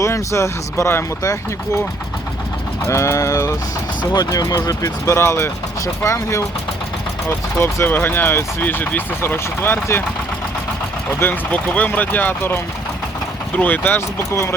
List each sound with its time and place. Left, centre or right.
0.0 s speech: left
2.8 s speech: left
4.1 s speech: left
5.1 s speech: left
11.2 s speech: left